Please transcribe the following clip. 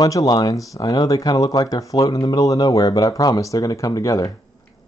Bunch of lines. I know they kind of look like they're floating in the middle of nowhere, but I promise they're going to come together.